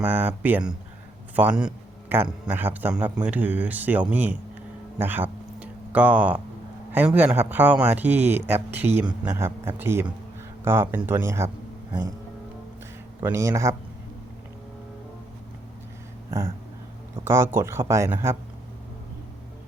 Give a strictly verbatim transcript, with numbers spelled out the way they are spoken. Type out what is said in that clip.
มาเปลี่ยน ฟอนต์กันนะครับสำหรับมือถือ Xiaomi นะครับ ก็ ให้เพื่อนๆนะครับเข้ามาที่แอป Theme นะครับแอป Theme ก็เป็นตัวนี้ครับ ตัวนี้นะครับ อ่า แล้วก็กดเข้าไปนะครับ